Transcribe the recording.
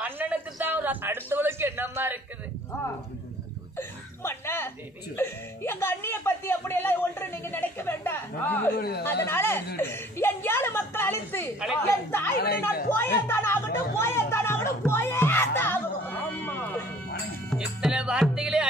அண்ணனுக்கு தான் அடுத்தவளுக்கு என்னம்மா இருக்குது? மன்னா, எங்க அண்ணிய பத்தி அப்படி எல்லாம் ஒன்று நீங்க நினைக்க வேண்டாம். அதனால என் ஏழு மக்களை அழைத்து என் தாய் வீடு நான் போயேத்தான் ஆகட்டும், போயேத்தான் ஆகணும், போயேத்தான் ஆகணும். எத்தனை வார்த்தைகளே.